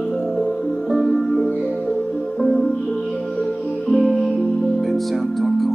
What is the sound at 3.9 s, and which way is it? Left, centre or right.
Music, centre.